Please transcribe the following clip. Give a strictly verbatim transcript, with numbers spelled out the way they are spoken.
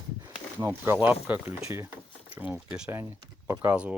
Кнопка лапка, ключі. Чому в кишені? Показував.